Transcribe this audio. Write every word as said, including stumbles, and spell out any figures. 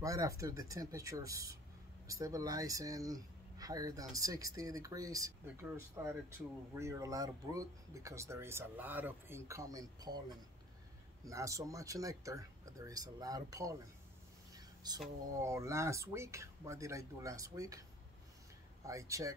Right after the temperatures stabilizing higher than sixty degrees, the girls started to rear a lot of brood because there is a lot of incoming pollen. Not so much nectar, but there is a lot of pollen. So last week, what did I do last week? I checked.